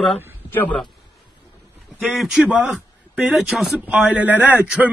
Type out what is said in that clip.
Bura, gəl bura. Deyib ki, bax, belə kasıb ailələrə kömək.